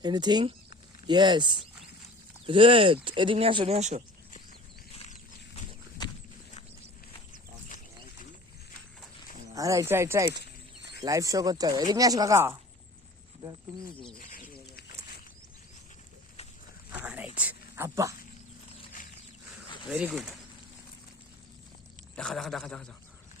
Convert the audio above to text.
Anything? Yes. Good. এদিক নিয়ে আসো, নিয়ে আসো। Right, right, right. Live show করতে হবে। এদিক নিয়ে আসো কাকা। রাইট, আব্বা, ভেরি গুড। দেখা, দেখা, দেখা, দেখা, দেখা।